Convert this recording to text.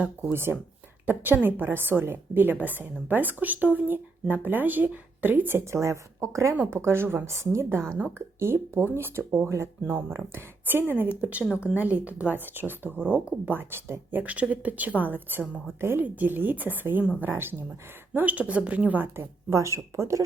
Джакузі. Тапчани парасолі біля басейну безкоштовні, на пляжі 30 лев. Окремо покажу вам сніданок і повністю огляд номеру. Ціни на відпочинок на літо 26-го року бачите. Якщо відпочивали в цьому готелі, діліться своїми враженнями. Ну а щоб забронювати вашу подорож,